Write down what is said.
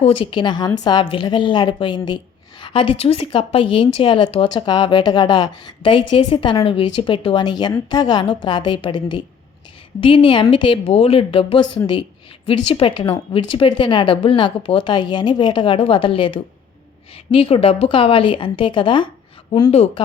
చిక్కిన హంస విలవిలలాడిపోయింది. అది చూసి కప్ప ఏం చేయాలో తోచక, వేటగాడ, దయచేసి తనను విడిచిపెట్టు అని ఎంతగానో ప్రాధేయపడింది. దీన్ని అమ్మితే బోలెడు డబ్బు వస్తుంది, విడిచిపెట్టను, విడిచిపెడితే నా డబ్బులు నాకు పోతాయి అని వేటగాడు వదలలేదు. నీకు డబ్బు కావాలి అంతే కదా, ఉండు.